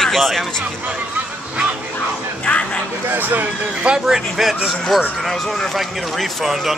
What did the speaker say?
Make a sandwich if you'd like. You guys, the vibrating bed doesn't work, and I was wondering if I can get a refund on.